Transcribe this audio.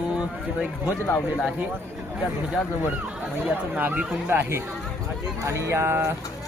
तिथं एक ध्वज लावलेला आहे. त्या ध्वजाजवळ मैयाचं नाभिकुंड आहे आणि या.